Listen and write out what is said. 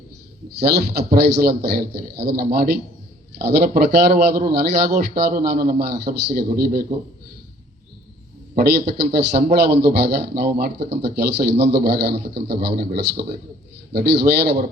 Self appraisal ಅಂತ ಹೇಳ್ತೇವೆ. ಅದನ್ನು ಮಾಡಿ ಅದರ ಪ್ರಕಾರವಾದರೂ ನನಗಾಗುವಷ್ಟಾದರೂ ನಾನು ನಮ್ಮ ಸಂಸ್ಥೆಗೆ ದುಡಿಬೇಕು. ಪಡೆಯತಕ್ಕಂಥ ಸಂಬಳ ಒಂದು ಭಾಗ, ನಾವು ಮಾಡ್ತಕ್ಕಂಥ ಕೆಲಸ ಇನ್ನೊಂದು ಭಾಗ ಅನ್ನತಕ್ಕಂಥ ಭಾವನೆ ಬೆಳೆಸ್ಕೋಬೇಕು. That is where our.